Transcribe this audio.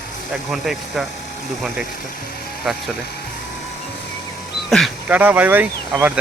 1 ঘন্টা এক্সট্রা, 2 ঘন্টা এক্সট্রা কাজ চলে। Tata, bye bye, আবার।